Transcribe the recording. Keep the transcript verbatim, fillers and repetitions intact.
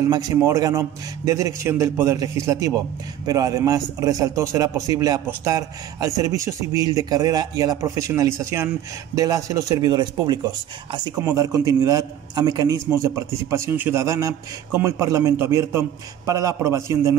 El máximo órgano de dirección del Poder Legislativo, pero además resaltó será posible apostar al servicio civil de carrera y a la profesionalización de las y los servidores públicos, así como dar continuidad a mecanismos de participación ciudadana como el Parlamento Abierto para la aprobación de